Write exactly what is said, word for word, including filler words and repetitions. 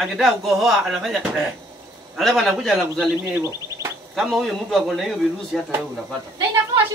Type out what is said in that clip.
Akitaka kukohoa anafanya eh. Alafu anakuja anakusalimia hivyo. Kama huyo mtu ako na hiyo virusi, hata wewe unapata. Na inafaa.